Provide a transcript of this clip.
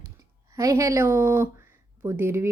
Hi hello, പുതിയൊരു.